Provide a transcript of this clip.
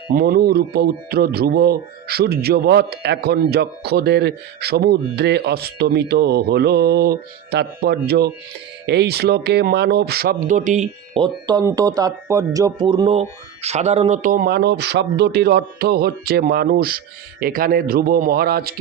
মনুর পৌত্র ধ্রুব সূর্যবৎ এখন যক্ষদের সমুদ্রে অস্তমিত হল। তাৎপর্য: এই শ্লোকে মানব শব্দটি অত্যন্ত তাৎপর্যপূর্ণ। সাধারণত মানব শব্দটির অর্থ হচ্ছে মানুষ। এখানে ধ্রুব মহারাজকে।